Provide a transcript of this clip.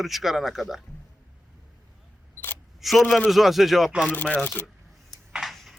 Çıkarana kadar. Sorularınız varsa cevaplandırmaya hazırım.